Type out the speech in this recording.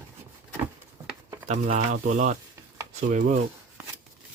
ตำราเอาตัวรอด Survival.